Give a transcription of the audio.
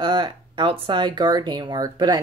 outside gardening work, but I